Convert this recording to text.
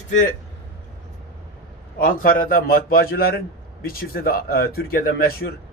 Çifti Ankara'da matbaacıların, bir çifti de Türkiye'de meşhur.